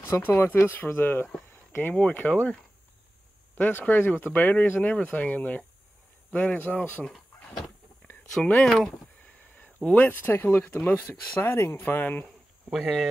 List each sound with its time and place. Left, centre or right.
0.0 s speech: left
3.5 s speech: left
8.6 s speech: centre
9.6 s speech: centre
12.7 s speech: centre